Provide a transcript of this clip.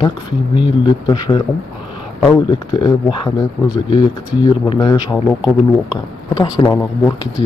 في ميل للتشاؤم أو الاكتئاب وحالات مزاجية كتير ملهاش علاقة بالواقع. هتحصل على أخبار كتير.